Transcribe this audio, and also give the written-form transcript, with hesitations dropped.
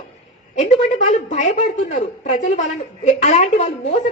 ఎందుకంటే వాళ్ళు భయపడుతున్నారు ప్రజలు వాళ్ళని, అలాంటి వాళ్ళు మోస.